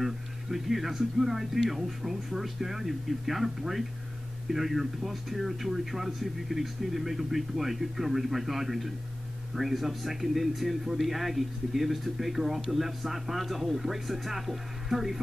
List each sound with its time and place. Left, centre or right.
0.0 s speech: centre